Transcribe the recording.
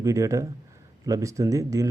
Data లభిస్తుంది. దీనిలో.